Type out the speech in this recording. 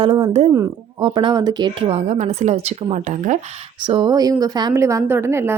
வந்து ஓப்பனாக வந்து கேட்டுருவாங்க, மனசில் வச்சுக்க மாட்டாங்க. ஸோ இவங்க ஃபேமிலி வந்த உடனே எல்லாரும்.